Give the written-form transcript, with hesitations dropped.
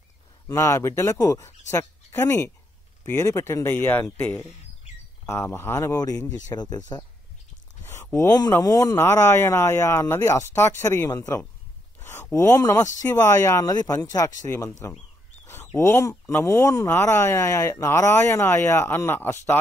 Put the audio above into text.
నా బిడ్డలకు చక్కని పేరు పెట్టండి అయ్యా అంటే ఆ మహానుభావుడు ఏం చేశాడో తెలుసా? ఓం నమో నారాయణాయ అన్నది అష్టాక్షరీ మంత్రం, ఓం నమశివాయ అన్నది పంచాక్షరీ మంత్రం. ఓం నమో నారాయణాయ అన్న.